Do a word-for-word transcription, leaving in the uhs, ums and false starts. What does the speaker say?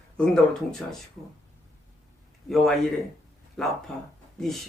응답으로 통치하시고 여호와 이레, 라파, 니시.